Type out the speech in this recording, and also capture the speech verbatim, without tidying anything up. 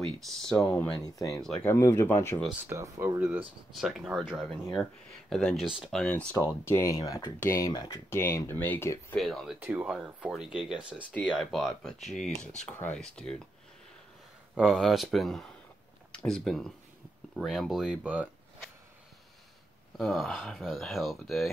So many things. Like, I moved a bunch of us stuff over to this second hard drive in here, and then just uninstalled game after game after game to make it fit on the two hundred forty gig S S D I bought. But Jesus Christ, dude. Oh, that's been, it's been rambly, but oh, I've had a hell of a day.